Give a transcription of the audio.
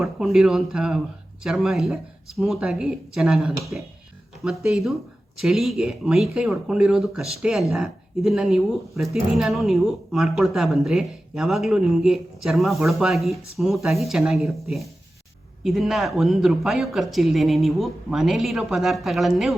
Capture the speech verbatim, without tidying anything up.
ಹೊಡ್ಕೊಂಡಿರುವಂಥ ಚರ್ಮ ಎಲ್ಲ ಸ್ಮೂತಾಗಿ ಚೆನ್ನಾಗಾಗುತ್ತೆ. ಮತ್ತು ಇದು ಚಳಿಗೆ ಮೈಕೈ ಹೊಡ್ಕೊಂಡಿರೋದಕ್ಕಷ್ಟೇ ಅಲ್ಲ, ಇದನ್ನು ನೀವು ಪ್ರತಿದಿನವೂ ನೀವು ಮಾಡ್ಕೊಳ್ತಾ ಬಂದರೆ ಯಾವಾಗಲೂ ನಿಮಗೆ ಚರ್ಮ ಹೊಳಪಾಗಿ ಸ್ಮೂತಾಗಿ ಚೆನ್ನಾಗಿರುತ್ತೆ. ಇದನ್ನು ಒಂದು ರೂಪಾಯು ಖರ್ಚಿಲ್ಲದೇ ನೀವು ಮನೇಲಿರೋ ಪದಾರ್ಥಗಳನ್ನೇ.